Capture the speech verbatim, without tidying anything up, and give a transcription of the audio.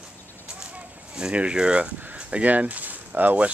And here's your, uh, again, uh, West.